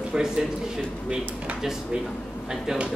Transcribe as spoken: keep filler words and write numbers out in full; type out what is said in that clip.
Person should wait, just wait until the